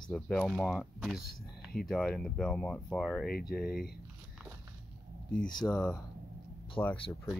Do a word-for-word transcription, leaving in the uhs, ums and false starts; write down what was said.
The Belmont, these, he died in the Belmont fire, A J. These uh, plaques are pretty.